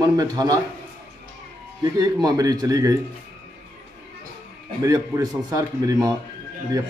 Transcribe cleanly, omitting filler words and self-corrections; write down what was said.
मन में ठाना कि एक माँ मेरी चली गई, मेरी अब पूरे संसार की मेरी माँ मेरी अब।